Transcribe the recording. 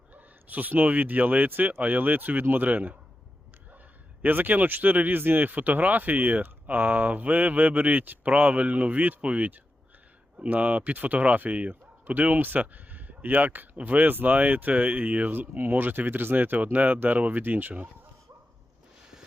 Сосну від ялиці, а ялицю від модрини. Я закину чотири різні фотографії, а ви виберіть правильну відповідь під фотографією. Подивимося, як ви знаєте і можете відрізнити одне дерево від іншого.